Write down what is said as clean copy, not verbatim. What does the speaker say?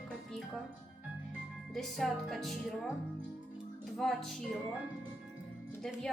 Піка, десятка черва, 2 черва, дев'ятка.